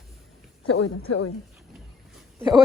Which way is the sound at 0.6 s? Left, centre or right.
Left.